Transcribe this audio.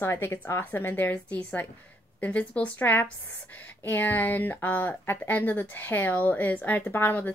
So I think it's awesome. And there's these like invisible straps, and at the end of the tail is, at the bottom of the